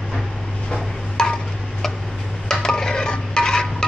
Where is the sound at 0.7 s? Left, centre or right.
Centre.